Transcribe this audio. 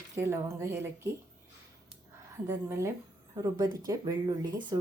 ಲವಂಗ, ಏಲಕ್ಕಿ, ಅದಾದಮೇಲೆ ರುಬ್ಬೋದಕ್ಕೆ ಬೆಳ್ಳುಳ್ಳಿ.